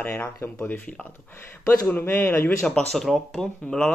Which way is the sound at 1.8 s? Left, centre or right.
Left.